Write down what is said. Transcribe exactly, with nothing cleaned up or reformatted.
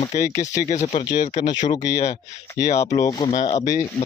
मकई किस तरीके से परचेज़ करना शुरू किया है, ये आप लोगों को मैं अभी।